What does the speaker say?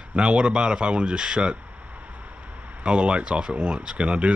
Now, what about if I want to just shut all the lights off at once? Can I do